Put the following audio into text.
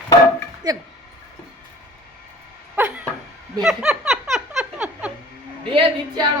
બે દીથિયાળો.